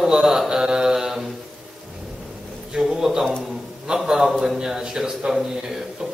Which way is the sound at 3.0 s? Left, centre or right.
Centre.